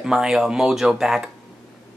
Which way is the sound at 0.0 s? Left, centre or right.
Centre.